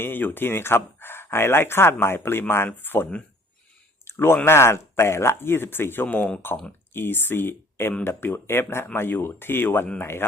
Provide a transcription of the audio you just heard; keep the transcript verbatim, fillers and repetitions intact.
อยู่ที่นี้ครับ ไฮไลท์คาดหมายปริมาณฝน ล่วงหน้าแต่ละ ยี่สิบสี่ ชั่วโมงของ E C M W F นะฮะมาอยู่ที่วันไหนครับ